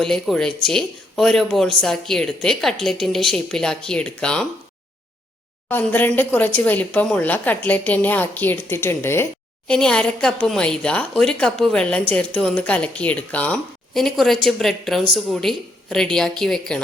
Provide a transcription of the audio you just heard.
കുഴച്ച് ഓരോ ബോൾസാക്കി എടുത്ത് കട്ട്ലറ്റിന്റെ ഷേപ്പിലാക്കി എടുക്കാം. 12 കുറച്ച് വലിപ്പമുള്ള കട്ട്ലറ്റ് തന്നെ ആക്കിയെടുത്തിട്ടുണ്ട്. ഇനി 1/2 കപ്പ് മൈദ 1 കപ്പ് വെള്ളം ചേർത്ത് ഒന്ന് കലക്കിയെടുക്കാം. ഇനി കുറച്ച് ബ്രെഡ് ക്രംസ് കൂടി റെഡിയാക്കി വെക്കണം.